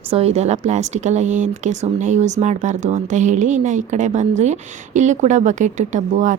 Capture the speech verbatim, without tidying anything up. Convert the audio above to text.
So ಇದೆಲ್ಲ ಪ್ಲಾಸ್ಟಿಕೆಲ್ಲ ಏನಕ್ಕೆ ಸುಮ್ಮನೆ ಯೂಸ್ ಮಾಡಬಾರ್ದು ಅಂತ ಹೇಳಿ. ಇನ್ನು ಈ ಕಡೆ ಬಂದರೆ ಇಲ್ಲಿ ಕೂಡ ಬಕೆಟ್, ಟಬ್ಬು.